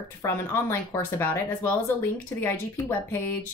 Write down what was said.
From an online course about it, as well as a link to the IGP webpage.